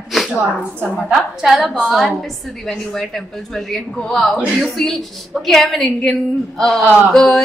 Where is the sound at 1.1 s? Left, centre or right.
Centre.